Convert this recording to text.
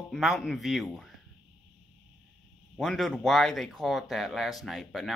Mountain View. Wondered why they call it that last night, but now.